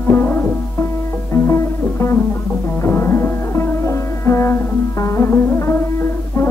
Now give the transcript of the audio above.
(no speech)